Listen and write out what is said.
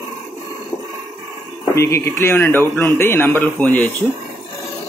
మీకు ఈ కిట్లో ఏమైనా డౌట్లు ఉంటే ఈ నెంబర్లో ఫోన్ చేయొచ్చు.